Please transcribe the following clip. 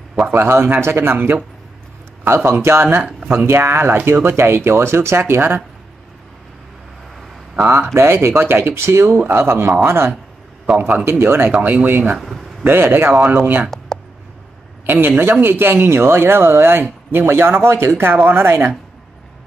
Hoặc là hơn 26.5 chút. Ở phần trên á, phần da là chưa có chày chùa xước sát gì hết á. Đó, đế thì có chày chút xíu ở phần mỏ thôi, còn phần chính giữa này còn y nguyên à. Đế là đế carbon luôn nha. Em nhìn nó giống như chang như nhựa vậy đó mọi người ơi, nhưng mà do nó có chữ carbon ở đây nè.